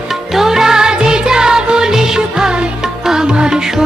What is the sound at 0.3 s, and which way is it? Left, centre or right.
Music, centre.